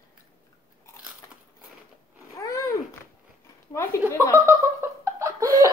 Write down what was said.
Why do I keep doing that?